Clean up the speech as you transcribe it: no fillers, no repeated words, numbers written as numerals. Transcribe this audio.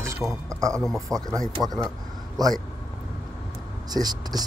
Just going, I know my fucking, I ain't fucking up. Like, see, it's